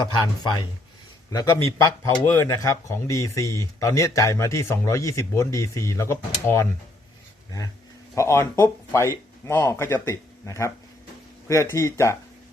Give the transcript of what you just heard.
ะพานไฟ แล้วก็มีปลั๊ก power นะครับของ DC ตอนนี้จ่ายมาที่ 220 โวลต์ DC แล้วก็ on นะพอ on ปุ๊บไฟหม้อก็จะติดนะครับ เพื่อที่จะ